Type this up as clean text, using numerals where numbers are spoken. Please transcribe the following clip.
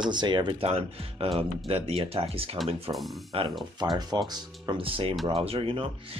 Doesn't say every time that the attack is coming from, I don't know, Firefox, from the same browser, you know.